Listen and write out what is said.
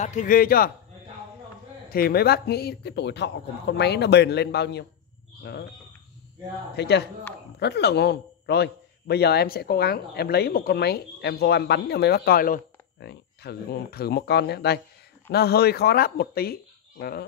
Thấy ghê chưa? Thì mấy bác nghĩ cái tuổi thọ của một con máy nó bền lên bao nhiêu. Đó. Thấy chưa? Rất là ngon. Rồi, bây giờ em sẽ cố gắng em lấy một con máy, em vô em bắn cho mấy bác coi luôn. Đấy, thử một con nhé. Đây, nó hơi khó ráp một tí. Đó.